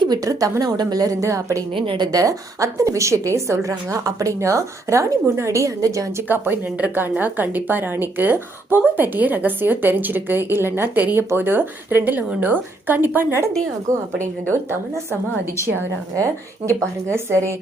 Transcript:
விட்டுரு தமனா உடம்புல இருந்து அப்படின்னு நடந்த அத்தனை விஷயத்தையும் சொல்றாங்க. அப்படின்னா ராணி முன்னாடி அந்த ஜாஞ்சிகா போய் நின்றுருக்கான்னா கண்டிப்பா ராணிக்கு பொம்மை பற்றிய ரகசியம் தெரிஞ்சிருக்கு, இல்லைன்னா தெரிய போது ரெண்டுல ஒண்ணு கண்டிப்பா நடந்தே ஆகும் அப்படின்னதும் தமனா சம அதிர்ச்சி ஆகுறாங்க. இங்க பாருங்க, சரி.